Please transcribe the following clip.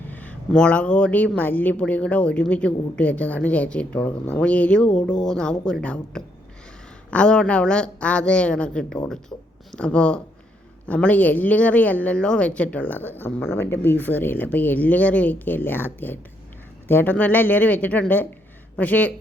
മുളക് പൊടിയും മല്ലിപ്പൊടിയും കൂടെ ഒരുമിച്ച് കൂട്ടി വെച്ചതാണ് ചേച്ചി ഇട്ട് കൊടുക്കുന്നത്. അപ്പോൾ എരിവ് കൂടുമോ എന്ന് അവൾക്കൊരു ഡൗട്ട്. അതുകൊണ്ട് അവൾ അതേ കണക്ക് ഇട്ട് കൊടുത്തു. അപ്പോൾ നമ്മൾ എല്ല് കറി അല്ലല്ലോ വെച്ചിട്ടുള്ളത്, നമ്മൾ മറ്റേ ബീഫ് കറിയല്ലേ. അപ്പോൾ എല്ല് കറി വയ്ക്കുകയല്ലേ ആദ്യമായിട്ട്. ആദ്യമായിട്ടൊന്നുമല്ല, എല്ല് കറി വെച്ചിട്ടുണ്ട്. പക്ഷേ.